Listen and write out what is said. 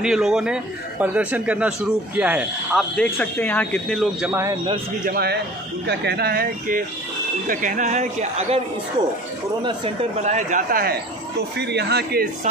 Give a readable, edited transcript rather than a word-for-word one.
लोगों ने प्रदर्शन करना शुरू किया है। आप देख सकते हैं यहाँ कितने लोग जमा है, नर्स भी जमा है। उनका कहना है कि अगर इसको कोरोना सेंटर बनाया जाता है तो फिर यहाँ के।